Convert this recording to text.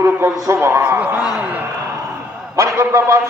সুবহানাল্লাহ। মানিকগঞ্জ।